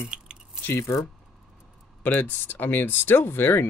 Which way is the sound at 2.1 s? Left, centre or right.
Left.